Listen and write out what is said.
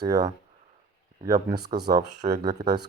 Я б не сказав, що як для китайської.